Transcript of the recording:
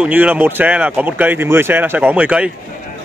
Như là một xe là có một cây thì 10 xe là sẽ có 10 cây.